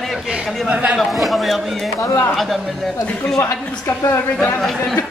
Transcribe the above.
هيك خلينا نطلع بروح رياضية، عدم كل واحد يلبس كمامه بيته.